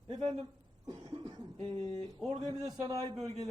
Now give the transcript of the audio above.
Efendim, organize sanayi bölgeleri.